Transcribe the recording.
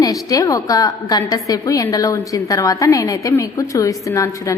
Next day ఒక గంట సేపు ఎండలో ఉంచిన తర్వాత నేనైతే మీకు చూపిస్తున్నాను చూడండి.